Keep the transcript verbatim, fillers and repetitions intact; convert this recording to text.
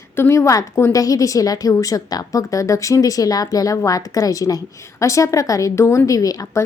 तुम्ही वात कोणत्याही दिशेला ठेवू शकता, फक्त दक्षिण दिशेला आपल्याला वात करायची नाही. अशा प्रकारे दोन दिवे आपण.